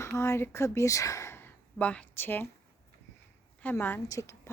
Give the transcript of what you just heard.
Harika bir bahçe. Hemen çekip.